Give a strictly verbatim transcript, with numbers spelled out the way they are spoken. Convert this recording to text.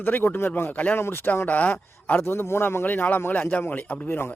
வரைக்கும் ஒற்றுமையாக இருப்பாங்க. கல்யாணம் முடிச்சிட்டாங்கடா அடுத்து வந்து மூணாம் மங்களி, நாலாம் மங்களி, அஞ்சாம் மங்களி அப்படி போயிடுவாங்க.